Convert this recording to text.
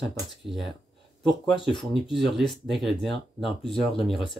Particulière. Pourquoi je fournis plusieurs listes d'ingrédients dans plusieurs de mes recettes?